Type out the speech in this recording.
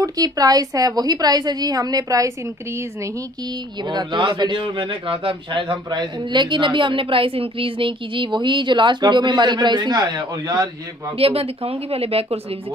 की प्राइस है वही प्राइस है जी, हमने प्राइस इंक्रीज नहीं की। ये बताती हूँ लास्ट वीडियो में मैंने कहा था शायद हम प्राइस, लेकिन अभी हमने प्राइस इंक्रीज नहीं की जी, वही जो लास्ट वीडियो में हमारी प्राइस थी। और यार ये मैं दिखाऊंगी पहले बैक और स्लीव्स।